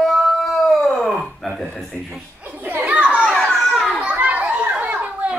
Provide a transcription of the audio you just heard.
Not that, that's dangerous.